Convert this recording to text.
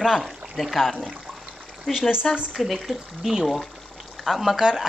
De carne. Deci lăsați cât de cât bio, măcar.